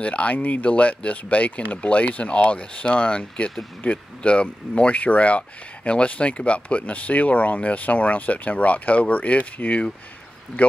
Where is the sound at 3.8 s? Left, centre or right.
Left.